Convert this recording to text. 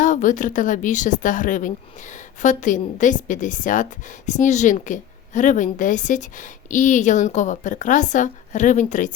Витратила більше 100 гривень. Фатин десь 50, сніжинки гривень 10 і ялинкова прикраса гривень 30.